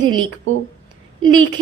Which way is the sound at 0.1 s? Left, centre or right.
Right.